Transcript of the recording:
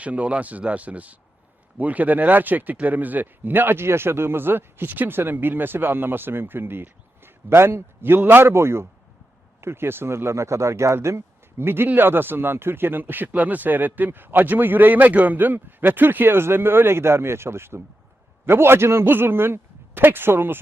Başında olan sizlersiniz. Bu ülkede neler çektiklerimizi, ne acı yaşadığımızı hiç kimsenin bilmesi ve anlaması mümkün değil. Ben yıllar boyu Türkiye sınırlarına kadar geldim. Midilli Adası'ndan Türkiye'nin ışıklarını seyrettim. Acımı yüreğime gömdüm ve Türkiye özlemimi öyle gidermeye çalıştım. Ve bu acının, bu zulmün tek sorumlusu